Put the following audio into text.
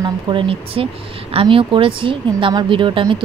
প্রণাম করে নিচ্ছে। আমিও করেছি, কিন্তু আমার ভিডিওটা আমি।